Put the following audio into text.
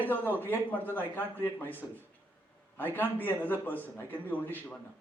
ಅವ್ರು create ಮಾಡ್ತಾರೆ. I can't create my self, I can't be another person, I can be only Shivanna.